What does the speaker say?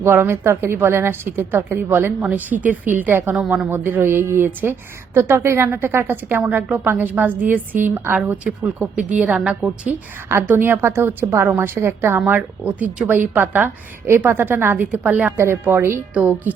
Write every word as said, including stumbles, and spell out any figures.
গরমের তরকারি বলেন আর শীতের তরকারি বলেন, মানে শীতের ফিলটা এখনো মনের মধ্যে রয়ে গিয়েছে। তো তরকারি রান্নাটা কার কাছে কেমন লাগলো? পাঙ্গাস মাছ দিয়ে সিম আর হচ্ছে ফুলকপি দিয়ে রান্না করছি। আর ধনিয়া পাতা হচ্ছে বারো মাসের একটা আমার ঐতিহ্যবাহী পাতা, এই পাতাটা না দিতে পারলে আফতারের পরেই তো।